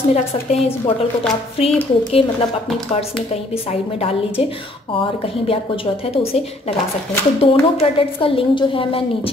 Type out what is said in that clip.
में रख सकते हैं इस बॉटल को, तो आप फ्री होके मतलब अपनी पर्स में कहीं भी साइड में डाल लीजिए और कहीं भी आपको ज़रूरत है तो उसे लगा सकते हैं। तो दोनों प्रोडक्ट्स का लिंक जो है मैं नीचे।